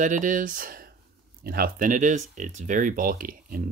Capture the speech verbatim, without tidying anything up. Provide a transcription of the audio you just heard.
That it is and how thin it is, it's very bulky. And